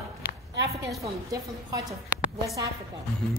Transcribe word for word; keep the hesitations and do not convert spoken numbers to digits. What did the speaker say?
Africans from different parts of West Africa. Mm-hmm.